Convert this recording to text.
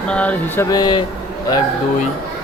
আপনার হিসাবে 1, 2।